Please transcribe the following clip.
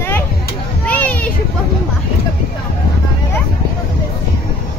Bicho, por no mar.